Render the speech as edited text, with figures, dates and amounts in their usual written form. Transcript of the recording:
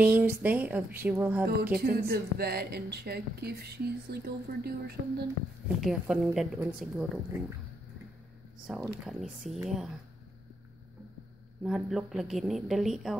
Names day of she will have Go kittens. To the vet and check if she's like overdue or something. Okay, ako nang dadon siguro. Saon ka ni siya? Nahadlok lagi ni. Dali.